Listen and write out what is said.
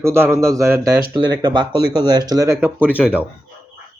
উদাহরণ দাও, ডায়াস্টলের একটা বাক্য লিখো, ডায়াস্টলের একটা পরিচয় দাও।